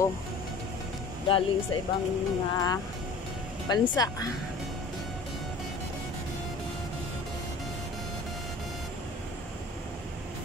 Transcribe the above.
Galing sa ibang mga bansa.